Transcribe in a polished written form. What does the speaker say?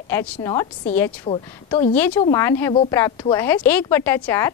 H0 CH4। तो ये जो मान है वो प्राप्त हुआ है 1/4।